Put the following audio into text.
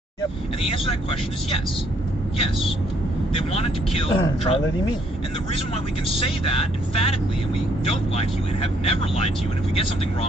Yep. And the answer to that question is yes. Yes. They wanted to kill Trump. I let him in. And the reason why we can say that emphatically, and we don't lie to you and have never lied to you, and if we get something wrong,